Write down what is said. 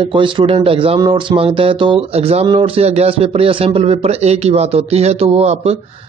कोई student exam notes मांगता है तो एग्जाम नोट्स या गैस पेपर या सैम्पल पेपर एक ही बात होती है, तो वो आप।